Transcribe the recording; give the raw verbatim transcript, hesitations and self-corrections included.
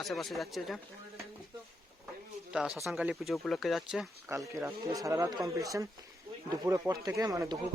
আশেপাশে যাচ্ছে এটা। তা শ্মশানকালী পুজো উপলক্ষে যাচ্ছে। কালকে রাত্রে সারা রাত কম্পিটিশন, দুপুরের পর থেকে, মানে দুপুর।